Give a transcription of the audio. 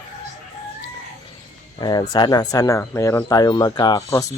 Ayan, sana mayroon tayong magka-cross.